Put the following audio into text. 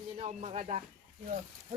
얘네 엄마가 다.